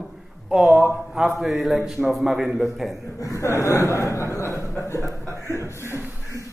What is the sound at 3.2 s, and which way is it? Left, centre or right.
Chuckle, left.